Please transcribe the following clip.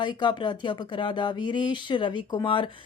ಸಹಾಯಕ ಪ್ರಾಧ್ಯಾಪಕರಾದ ವೀರೇಶ್, ರವಿಕುಮಾರ್.